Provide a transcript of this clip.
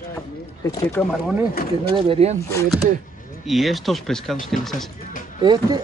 Eché camarones que no deberían de verse. ¿Y estos pescados qué les hacen? Este.